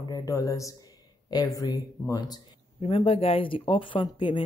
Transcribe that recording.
$100 every month. Remember guys, the upfront payment.